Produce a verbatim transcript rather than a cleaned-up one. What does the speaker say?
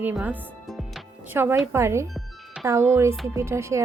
মাছ সবাই পারে, তাও রেসিপিটা শেয়ার।